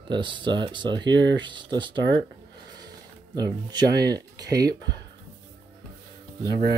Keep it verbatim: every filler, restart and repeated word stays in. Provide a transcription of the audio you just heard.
This, uh, so here's the start of Giant Cape. Never.